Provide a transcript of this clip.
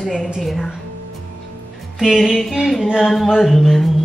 വേഗം ചെയ്യണം. തിരികെ ഞാൻ വരുമെന്ന്.